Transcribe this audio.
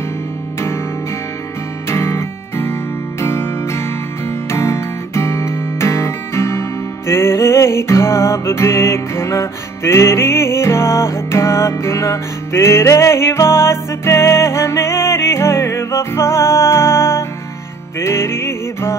तेरे ही ख्वाब देखना, तेरी ही राह ताकना, तेरे ही वास्ते है मेरी हर वफा, तेरी ही बात।